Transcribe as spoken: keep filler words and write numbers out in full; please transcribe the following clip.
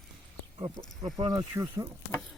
Kapı, kapağını açıyorsun.